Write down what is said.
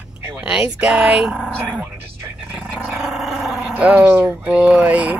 Hi, Sky. Said he wanted to straighten a few things out before he Oh boy.